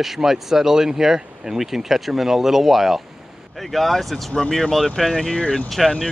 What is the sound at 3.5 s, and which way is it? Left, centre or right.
Speech, centre.